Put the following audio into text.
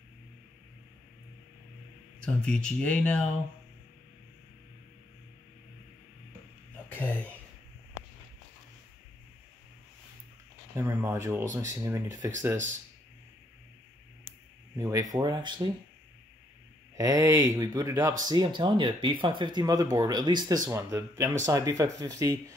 It's on VGA now. Okay. Memory modules. Let me see, maybe I need to fix this. Let me wait for it, actually. Hey, we booted up. See, I'm telling you, B550 motherboard, at least this one, the MSI B550.